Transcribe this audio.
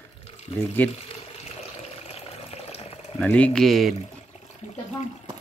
Ligid. Naligid.